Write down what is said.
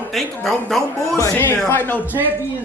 Don't bullshit But he ain't fight no champions.